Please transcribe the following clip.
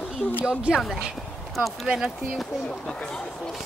Injoggande. Ja, förvandlat till Usain Bolt.